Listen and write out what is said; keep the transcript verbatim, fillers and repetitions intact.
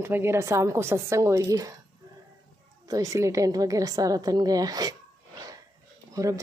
वगैरह शाम को सत्संग होएगी तो इसलिए टेंट वगैरह सारा तन गया। और अब।